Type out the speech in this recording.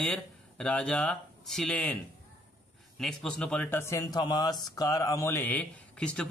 রাজা ছিলেন। নেক্সট প্রশ্ন পরেরটা, সেন্ট থমাস কার আমলে খ্রিস্টপূর্ব